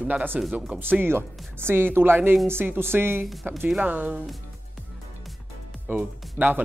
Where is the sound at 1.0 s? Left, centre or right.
Right.